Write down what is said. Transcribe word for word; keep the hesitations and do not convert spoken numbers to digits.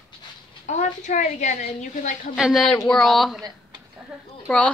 I'll have to try it again, and you can like come. And then we're all we're all.